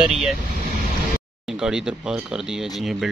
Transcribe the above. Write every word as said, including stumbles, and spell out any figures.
ही है। गाड़ी इधर पार्क कर दी है जी। ये।